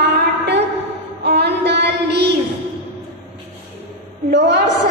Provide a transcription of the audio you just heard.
Part on the leaf. Lower.